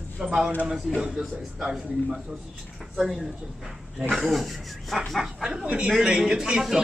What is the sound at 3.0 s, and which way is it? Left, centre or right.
A man's voice, centre.